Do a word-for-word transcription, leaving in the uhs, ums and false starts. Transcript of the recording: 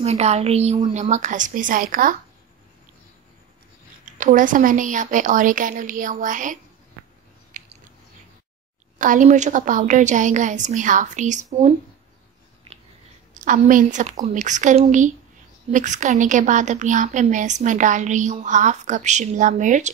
मैं डाल रही हूँ नमक हस्बे ज़ायका। थोड़ा सा मैंने यहाँ पे ऑरिगेनो लिया हुआ है। काली मिर्चों का पाउडर जाएगा इसमें हाफ टी स्पून। अब मैं इन सबको मिक्स करूँगी। मिक्स करने के बाद अब यहाँ पे मैं इसमें डाल रही हूँ हाफ कप शिमला मिर्च।